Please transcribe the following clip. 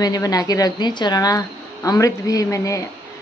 मैंने बना के रख दिए। चरणा अमृत भी मैंने।